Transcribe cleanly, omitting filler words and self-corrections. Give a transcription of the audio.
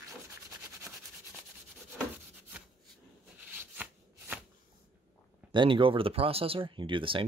Then you go over to the processor, you do the same